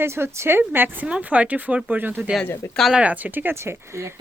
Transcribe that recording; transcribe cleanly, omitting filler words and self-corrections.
Size হচ্ছে maximum 44 পর্যন্ত দেওয়া যাবে। কালার আছে, ঠিক আছে।